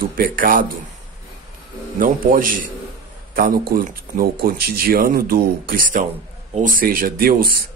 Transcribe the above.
Do pecado não pode estar no cotidiano do cristão. Ou seja, Deus.